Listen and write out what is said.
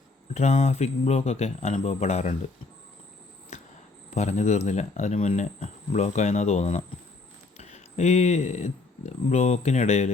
Traffic ബ്ലോക്കൊക്കെ അനുഭവപ്പെടാറുണ്ട്. പറഞ്ഞു തീർന്നില്ല, അതിന് മുന്നേ ബ്ലോക്കായെന്നാണ് തോന്നണം. ഈ ബ്ലോക്കിനിടയിൽ.